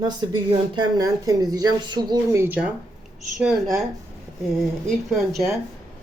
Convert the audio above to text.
Nasıl bir yöntemle temizleyeceğim? Su vurmayacağım. Şöyle ilk önce.